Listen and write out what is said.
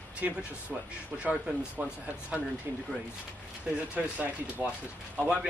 Temperature switch, which opens once it hits 110 degrees. These are two safety devices. I won't be